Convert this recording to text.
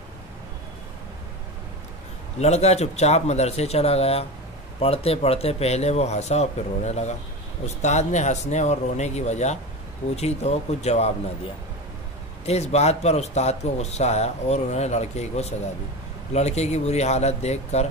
लड़का चुपचाप मदरसे चला गया। पढ़ते पढ़ते पहले वो हंसा और फिर रोने लगा। उस्ताद ने हंसने और रोने की वजह पूछी तो कुछ जवाब न दिया। इस बात पर उस्ताद को गुस्सा आया और उन्होंने लड़के को सज़ा दी। लड़के की बुरी हालत देखकर।